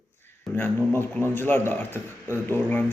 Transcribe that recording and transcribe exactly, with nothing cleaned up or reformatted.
Yani normal kullanıcılar da artık e, doğrulanmış.